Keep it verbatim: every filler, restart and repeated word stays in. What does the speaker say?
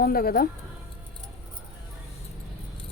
ఉందో కదా.